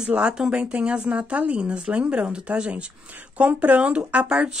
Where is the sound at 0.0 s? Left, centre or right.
Centre.